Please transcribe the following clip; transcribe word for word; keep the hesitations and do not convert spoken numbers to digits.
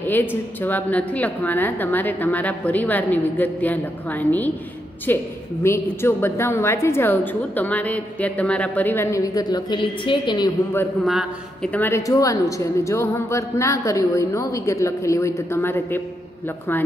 એ જ જવાબ નથી લખવાના, તમારે તમારા પરિવારની વિગત ત્યાં લખવાની છે. મેં જો બધા હું વાંચી જાઉં છું, તમારે ત્યાં તમારા પરિવારની વિગત લખેલી છે કે નહીં હોમવર્કમાં એ તમારે જોવાનું છે. અને જો હોમવર્ક ના કર્યું હોય, નો વિગત લખેલી હોય તો તમારે તે લખવાની.